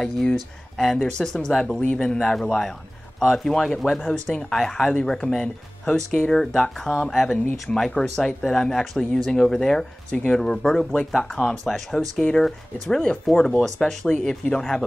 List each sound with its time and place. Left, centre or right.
0.0 s speech: centre
7.9 s speech: centre
12.2 s speech: centre